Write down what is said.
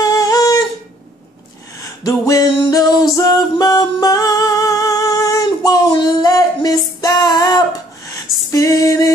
The windows of my mind won't let me stop spinning.